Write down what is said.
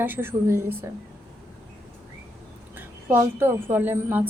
আসা শুরু হয়ে গেছে। ফল তো, ফলে মাছ।